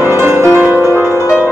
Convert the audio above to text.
(no speech)